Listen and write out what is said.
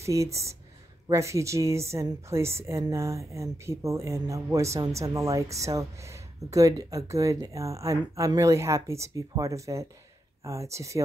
Feeds refugees and place and people in war zones and the like. So I'm really happy to be part of it, to feel.